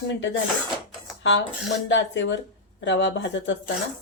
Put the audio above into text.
मिनिटं झाले हा मंद आचेवर रवा भाजत असताना.